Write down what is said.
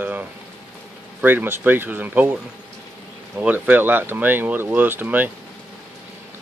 Freedom of speech was important, and what it felt like to me and what it was to me.